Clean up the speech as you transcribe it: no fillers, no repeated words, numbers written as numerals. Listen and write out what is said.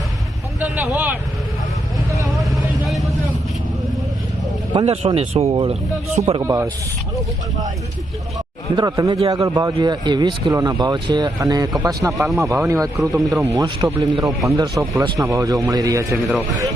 15 ને 16, 15 ને 16 મળી ચાલી. 1516, સુપર કપાસ. મિત્રો, તમે જે આગળ ભાવ જોયા એ 20 કિલોના ભાવ છે અને કપાસના પાલમાં ભાવની વાત કરું તો મિત્રો, મોસ્ટ ઓફલી મિત્રો 1500 પ્લસના ભાવ જોવા મળી રહ્યા છે મિત્રો.